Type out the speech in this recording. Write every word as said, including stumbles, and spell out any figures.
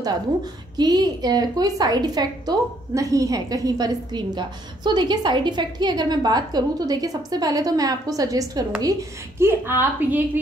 बता दूं कि कोई साइड इफ़ेक्ट तो नहीं है कहीं पर इस क्रीम का। सो, देखिए साइड इफ़ेक्ट की अगर मैं बात करूं तो देखिए सबसे पहले तो मैं आपको सजेस्ट करूंगी कि आप ये क्रीम।